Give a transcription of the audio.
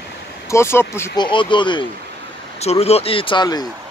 Corso Principe Oddone, Torino, Italy.